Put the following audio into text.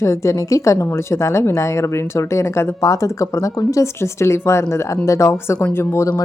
சதுர்த்தி அன்னைக்கு கண்ணு முழிச்சதால விநாயகர் அப்படின்னு சொல்லிட்டு எனக்கு அது பார்த்ததுக்கப்புறம் தான் கொஞ்சம் ஸ்ட்ரெஸ் ரிலீஃபாக இருந்தது. அந்த டாக்ஸை கொஞ்சம் போது.